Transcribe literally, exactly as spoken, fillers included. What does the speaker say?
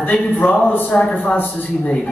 Thank Him for all the sacrifices He made.